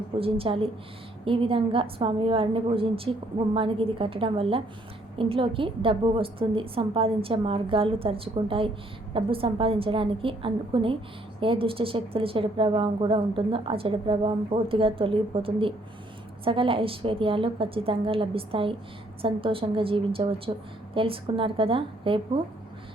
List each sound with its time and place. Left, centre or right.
0.2 s a woman's voice: right